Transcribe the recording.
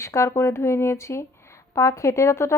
পরিষ্কার করে ধুয়ে নিয়েছি। পা খেতে যতটা।